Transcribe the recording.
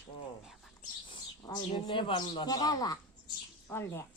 వాళ్ళు నిన్నే బండ్లు. తినాల వాళ్ళే.